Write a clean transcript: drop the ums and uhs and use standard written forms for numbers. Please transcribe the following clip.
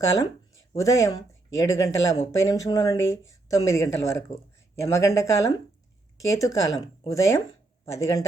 కాలం ఉదయం 7:30 నుండి 9 గంటల వరకు. యమగండ కాలం కేతుకాలం ఉదయం 10 గంటల.